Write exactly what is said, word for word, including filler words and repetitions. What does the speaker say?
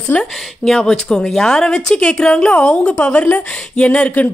ஞாபகம் வச்சுக்கோங்க. யாரை வச்சு கேட்குறாங்களோ அவங்க பவரில் என்ன இருக்குன்னு.